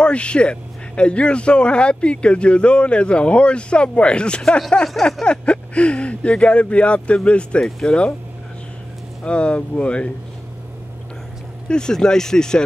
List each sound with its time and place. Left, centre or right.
0.0 s a man's voice: left
9.2 s a man's voice: left
11.7 s speech: centre